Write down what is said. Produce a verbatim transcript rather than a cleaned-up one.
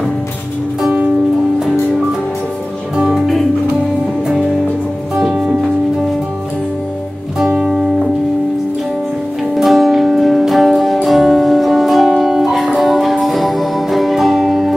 (no speech)